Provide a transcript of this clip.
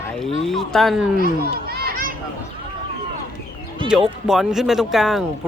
ไททัน ยกบอลขึ้นไปตรงกลาง